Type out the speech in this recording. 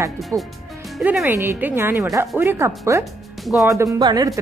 പോകും. ഇതിന് വേണ്ടിയിട്ട് ഞാനിവിടെ ഒരു കപ്പ് ഗോതമ്പാണ് എടുത്തിട്ടുള്ളത്.